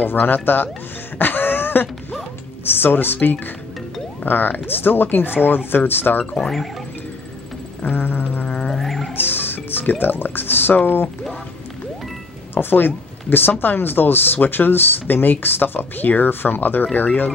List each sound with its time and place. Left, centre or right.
0.0 s speech: left
1.1 s throat clearing: left
2.6 s speech: left
6.3 s speech: centre
7.8 s music: left
8.5 s music: left
8.7 s music: centre
9.1 s speech: left
12.5 s speech: left